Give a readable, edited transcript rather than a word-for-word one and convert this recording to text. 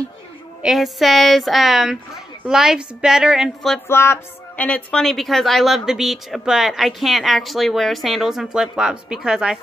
It says, life's better in flip-flops. And it's funny because I love the beach, but I can't actually wear sandals and flip-flops because I